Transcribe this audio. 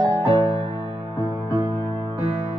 (no speech)